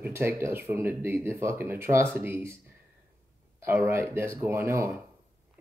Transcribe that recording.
Protect us from the fucking atrocities, all right, that's going on.